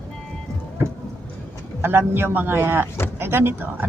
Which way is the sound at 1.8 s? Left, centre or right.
Right.